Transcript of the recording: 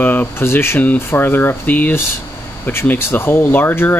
Position farther up these, which makes the hole larger.